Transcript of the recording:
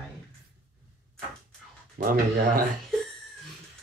Mommy, yeah.